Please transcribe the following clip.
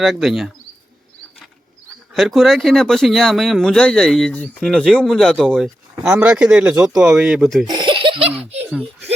રાખ દે અહીંયા હરખું રાખીને પછી ત્યાં મુંજાઈ જાય, એનો જીવ મુંજાતો હોય. આમ રાખી દે એટલે જોતો આવે એ બધું.